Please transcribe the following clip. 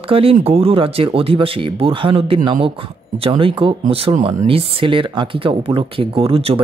তৎকালীন গৌড় রাজ্যের অধিবাসী বুরহানুদ্দিন নামক জনৈক মুসলমান নিজ ছেলের আকিকা উপলক্ষে গরু জবাই।